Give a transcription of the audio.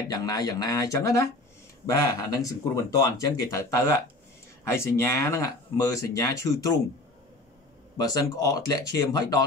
យ៉ាងណាយ៉ាងណាអញ្ចឹងណា។ បាទ អានឹងសង្គ្រោះបន្ទាន់ អញ្ចឹងគេត្រូវទៅហើយ។ សញ្ញាហ្នឹង មើលសញ្ញាឈឺទ្រូង បើសិនក្អកធ្លាក់ឈាមហើយដល់។